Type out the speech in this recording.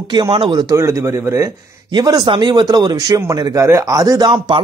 முக்கியமான ஒரு தொழிலதிபர் இவர். சமீபத்துல ஒரு விஷயம் பண்ணிருக்காரு. அதுதான் பல